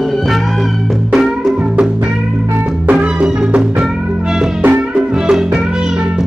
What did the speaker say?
(no speech)